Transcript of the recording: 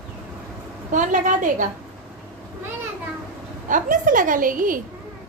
कौन लगा देगा? मैं लगाऊं। अपने से लगा लेगी?